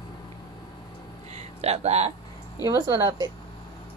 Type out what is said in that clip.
Wala pa? Yung mas malapit.